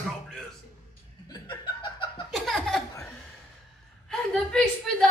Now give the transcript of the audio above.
Encore plus. Depuis que je suis.